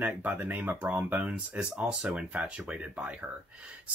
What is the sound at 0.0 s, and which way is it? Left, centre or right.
Speech, right.